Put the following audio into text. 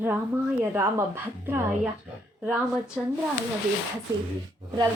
ರಾಮಾಯ ರಾಮಭದ್ರಾಯ ರಾಮಚಂದ್ರಾಯ ವೇಧಸೆ.